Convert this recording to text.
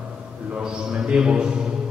Los mendigos.